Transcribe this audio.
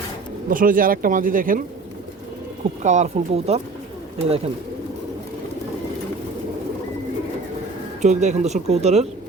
দর্শক, এই যে আরেকটা মাদি দেখেন, খুব কালারফুল কবুতর। এই দেখেন চোখ দেখেন দর্শক কবুতরের।